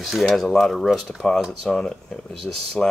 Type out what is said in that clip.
You see it has a lot of rust deposits on it. It was just